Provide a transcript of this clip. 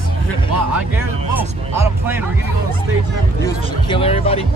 Wow, I guarantee, whoa, out of plane, we're gonna go on stage and everything. You should kill everybody.